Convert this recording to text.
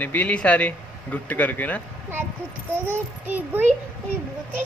P ली सारी घुट करके ना। मैं खुद को पी गई।